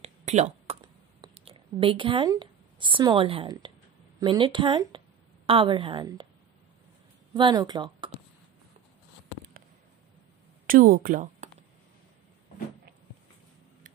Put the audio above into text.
Clock. Big hand, small hand, minute hand, hour hand. 1 o'clock, 2 o'clock.